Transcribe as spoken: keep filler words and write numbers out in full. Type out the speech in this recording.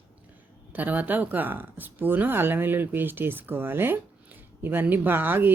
తర్వాత ఒక స్పూను అల్లం వెల్లుల్లి పేస్ట్ వేసుకోవాలి. ఇవన్నీ బాగా.